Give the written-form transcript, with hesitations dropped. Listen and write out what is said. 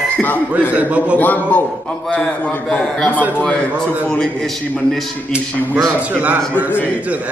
Stop. What you say, Bobo? One bo. My bad, my bad. I got my boy Tufuli Ishi Manishi Ishi Wishi. Bro, chill out, bro. You just